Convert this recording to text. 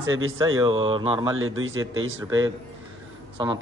520 छ, यो नर्मल्ली 223 रुपियाँसम्म।